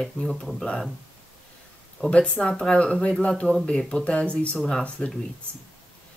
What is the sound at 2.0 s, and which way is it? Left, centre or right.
Speech, left.